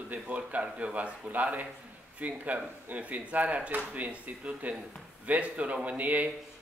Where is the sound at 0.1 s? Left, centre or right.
Right.